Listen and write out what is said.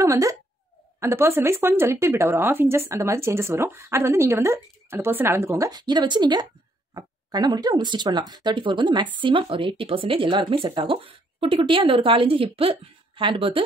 வந்து அந்த person wise கொஞ்சம் லிட்டில் பிட் ஒரு ஆஃப் இன்ச்சஸ் அந்த மாதிரி சேஞ்சஸ் வரும். அது வந்து நீங்கள் வந்து அந்த பர்சன் அளந்துக்கோங்க. இதை வச்சு நீங்கள் கண்ணை மூடிட்டு உங்களுக்கு ஸ்டிச் பண்ணலாம். 34 வந்து மேக்ஸிமம் ஒரு 80% எல்லாருக்குமே செட் ஆகும். குட்டி குட்டியாக அந்த ஒரு 1/4 inch hip hand birth.